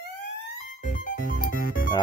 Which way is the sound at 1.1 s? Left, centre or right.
Left.